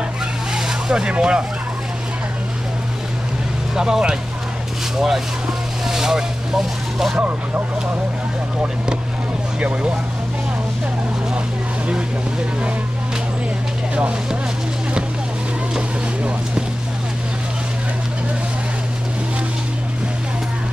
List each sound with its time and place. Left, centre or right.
0.6 s vehicle: centre
3.7 s speech: centre
4.9 s speech: centre
5.9 s vehicle: centre
9.6 s speech: right